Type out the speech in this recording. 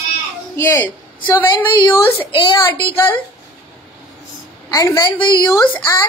Yes. So when we use a article and when we use an